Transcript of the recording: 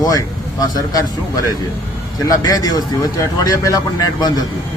હોય તો આ સરકાર શું કરે છે? છેલ્લા 2 દિવસથી, વચ્ચે અઠવાડિયા પહેલા પણ નેટ બંધ હતું.